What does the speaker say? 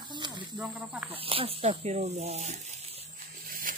Habis dorang kena patuk. Astagfirullah.